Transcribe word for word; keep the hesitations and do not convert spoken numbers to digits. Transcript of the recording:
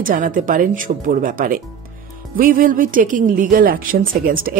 জানাতে পারেন সব্যর ব্যাপারে। We will be taking legal actions against.